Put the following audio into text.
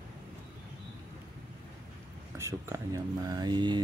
Sukanya main.